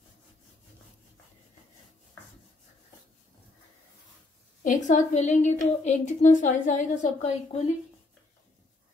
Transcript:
एक साथ बेलेंगे तो एक जितना साइज आएगा सबका इक्वली।